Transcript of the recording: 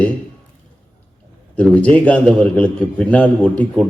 திரு விஜயகாந்த் அவர்களுக்கு பின்னால் ஒட்டி கொண்டு.